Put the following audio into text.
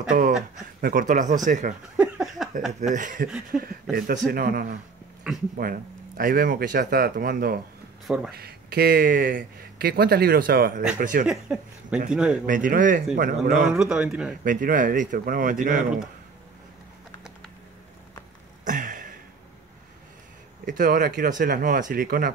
Me cortó las dos cejas. Entonces, no, no, no. Bueno, ahí vemos que ya está tomando forma. ¿Cuántas libras usabas de presión? 29. ¿29? Sí, bueno, andaba en ruta 29. 29, listo, ponemos 29 como... Esto ahora quiero hacer las nuevas siliconas.